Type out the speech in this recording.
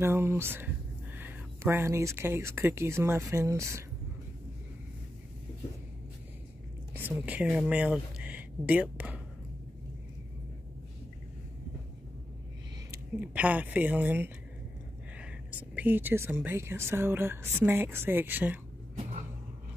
Items, brownies, cakes, cookies, muffins, some caramel dip, pie filling, some peaches, some baking soda, snack section.